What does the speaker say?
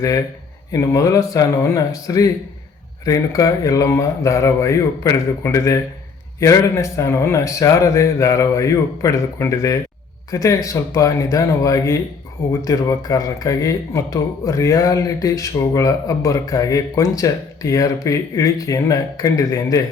ಇನ್ನು ಮೊದಲ ಸ್ಥಾನವನ್ನು ಶ್ರೀ ರೇಣುಕಾ ಯಲ್ಲಮ್ಮ ಧಾರಾವಾಹಿಯು ಪಡೆದುಕೊಂಡಿದೆ. ಎರಡನೇ ಸ್ಥಾನವನ್ನು ಶಾರದೆ ಧಾರಾವಾಹಿಯು ಪಡೆದುಕೊಂಡಿದೆ. ಕತೆ ಸ್ವಲ್ಪ ನಿಧಾನವಾಗಿ ಹೋಗುತ್ತಿರುವ ಕಾರಣಕ್ಕಾಗಿ ಮತ್ತು ರಿಯಾಲಿಟಿ ಶೋಗಳ ಅಬ್ಬರಕ್ಕಾಗಿ ಕೊಂಚ TRP ಇಳಿಕೆಯನ್ನು ಕಂಡಿದೆ ಎಂದೇ.